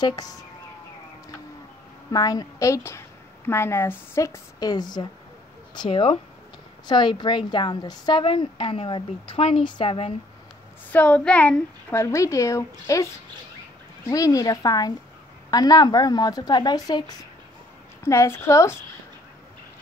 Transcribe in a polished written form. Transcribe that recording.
6, 8 minus 6 is 2. So we bring down the 7 and it would be 27. So then what we do is we need to find a number multiplied by 6 that is close.